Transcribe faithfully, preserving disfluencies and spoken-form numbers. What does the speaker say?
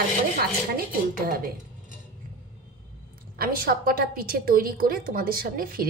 তারপরে মাঝখানে তুলতে হবে। আমি সবকটা পিঠে তৈরি করে তোমাদের সামনে ফিরে।